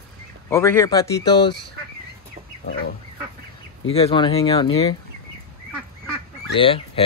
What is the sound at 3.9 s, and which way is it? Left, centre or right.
Speech, centre.